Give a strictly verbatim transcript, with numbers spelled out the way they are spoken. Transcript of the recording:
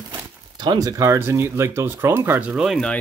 Tons of cards, and you, like those chrome cards are really nice.